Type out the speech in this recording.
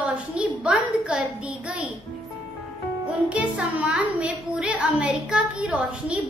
रोशनी बंद कर दी गई। उनके सम्मान में पूरे अमेरिका की रोशनी।